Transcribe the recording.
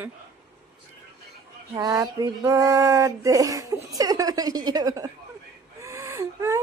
Happy birthday to you.